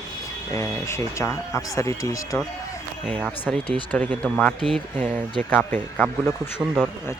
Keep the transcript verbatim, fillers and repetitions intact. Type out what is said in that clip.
সেই চা Afsari tea store. এই আফসারি টি স্টোরে কিন্তু মাটির যে কাপে, কাপগুলো খুব সুন্দর।